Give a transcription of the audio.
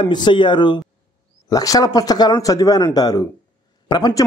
Miss అయ్యారు? లక్షల పుస్తకాలను చదివానంటారు. ప్రపంచం.